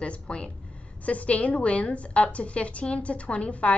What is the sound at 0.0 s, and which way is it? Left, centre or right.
A woman's voice, left.